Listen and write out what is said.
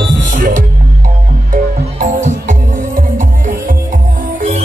Official.